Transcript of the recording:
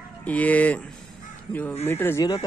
ये जो metre zero का।